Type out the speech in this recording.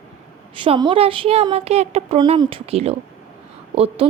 সমর আসিয়া আমাকে একটা প্রণাম ঠুকিল। অত্যন্ত।